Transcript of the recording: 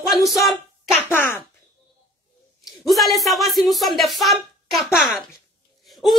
Quoi nous sommes capables. Vous allez savoir si nous sommes des femmes capables. Ou